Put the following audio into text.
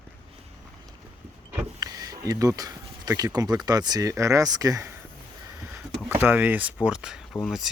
Йдуть в такі комплектації RS-ки, Octavia Sport повноцінні.